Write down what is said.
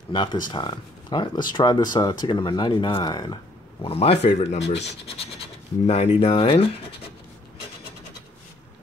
Not this time. All right, let's try this ticket number 99. One of my favorite numbers, 99.